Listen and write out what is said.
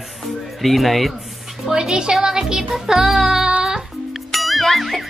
3 nights. 4 days siya makikita to! Yung jacket.